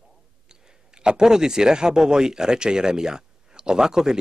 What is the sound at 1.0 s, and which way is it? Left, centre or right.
Speech, right.